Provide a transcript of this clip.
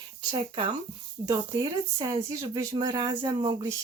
Czekam do tej recenzji, żebyśmy razem mogli się